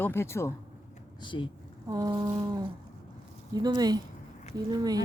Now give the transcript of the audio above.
이건 배추 씨. 이놈의.